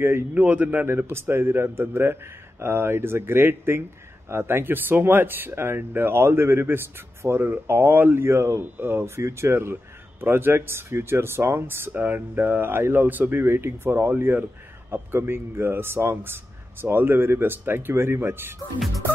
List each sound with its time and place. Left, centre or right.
0.3 s a man's voice: right
0.8 s a man's voice: right
8.3 s a man's voice: right